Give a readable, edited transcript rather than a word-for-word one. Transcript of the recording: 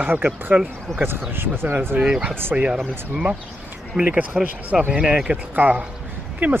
كتدخل وكتخرج، مثلا زي واحد السيارة من تما، ملي كتخرج صافي هنايا كتلقاها كما.